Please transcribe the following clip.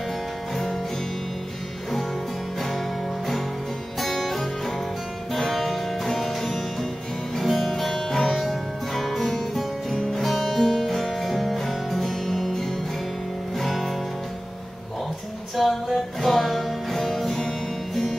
มองจางๆและฟัง